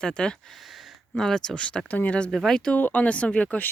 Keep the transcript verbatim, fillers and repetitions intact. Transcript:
Niestety. No ale cóż, tak to nieraz bywa. I tu one są wielkości.